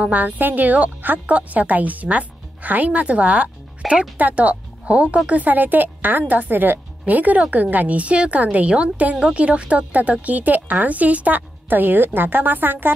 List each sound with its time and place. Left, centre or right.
0.0 s a woman's voice: right
3.8 s speech: centre
4.2 s a woman's voice: right